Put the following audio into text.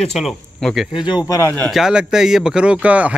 चलो ओके, फिर जो ऊपर आ जाए। क्या लगता है ये बकरों का?